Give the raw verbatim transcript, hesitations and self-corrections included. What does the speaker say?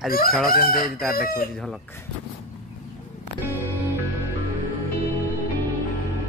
ଆଜି ଖେଳ କେମିତି ହେଉଛି ତାର ଦେଖାଉଛି ଝଲକ।